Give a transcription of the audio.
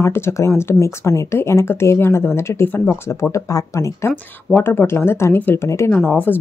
நாட்டு சர்க்கரையும் வந்துட்டு மிக்ஸ் பண்ணிவிட்டு எனக்கு தேவையானது வந்துட்டு டிஃபன் பாக்ஸில் போட்டு பேக் பண்ணிக்கிட்டேன். வாட்டர் பாட்டில் வந்து தண்ணி ஃபில் பண்ணிவிட்டு என்னோடய ஆஃபீஸ்.